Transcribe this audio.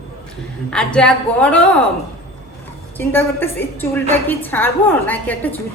আর যা গরম, চিন্তা করতেছি চুলটা কি ছাড়বো নাকি একটা ঝুঁটি।